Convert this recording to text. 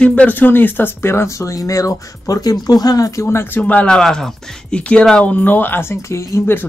Inversionistas pierdan su dinero porque empujan a que una acción va a la baja y quiera o no hacen que inversionistas.